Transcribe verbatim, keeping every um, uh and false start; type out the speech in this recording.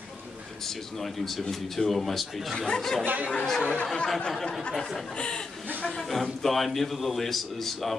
It says nineteen seventy-two on my speech notes, I'm very sorry. um, Thy nevertheless is um,